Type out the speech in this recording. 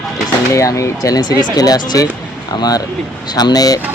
Recently আমি challenge series খেলে আসছি। আমার সামনে।